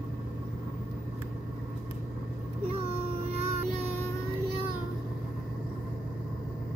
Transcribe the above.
No, no, no, no.